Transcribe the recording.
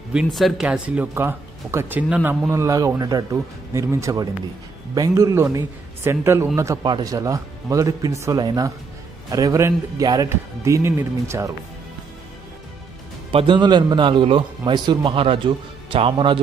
Windsor castle యొక్క ఒక చిన్న నమూనాలాగా ఉండేటట్టు నిర్మించబడింది. బెంగళూరులోని సెంట్రల్ ఉన్నత పాఠశాల మొదటి ప్రిన్సిపల్ అయిన రెవరెండ్ గ్యారెట్ దీన్ని నిర్మించారు. 1884లో మైసూర్ మహారాజు చామరాజు